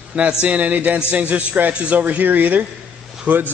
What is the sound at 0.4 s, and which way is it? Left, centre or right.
A man's voice, right.